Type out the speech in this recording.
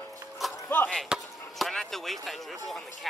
Fuck. Hey, try not to waste that dribble on the cat.